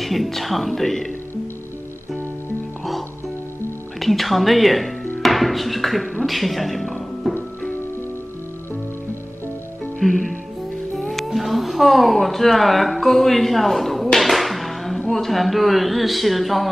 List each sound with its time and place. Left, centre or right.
0.0 s speech: centre
4.0 s speech: centre
9.9 s music: centre
11.0 s speech: centre